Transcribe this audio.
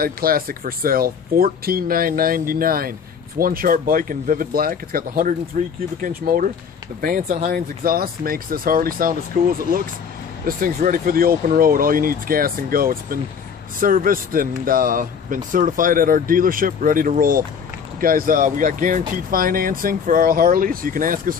Classic for sale, $14,999. It's one sharp bike in vivid black. It's got the 103 cubic inch motor. The Vance and Hines exhaust makes this Harley sound as cool as it looks. This thing's ready for the open road. All you need is gas and go. It's been serviced and been certified at our dealership, ready to roll. You guys, we got guaranteed financing for our Harleys. You can ask us